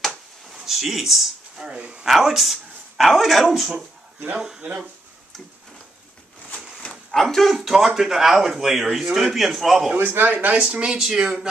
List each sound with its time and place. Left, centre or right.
0.6 s speech: centre
1.6 s speech: right
2.0 s speech: centre
7.1 s speech: centre
7.5 s speech: centre
9.9 s a man's voice: right
10.6 s speech: right